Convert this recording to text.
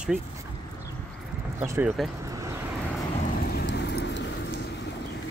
Street. Cross street, okay?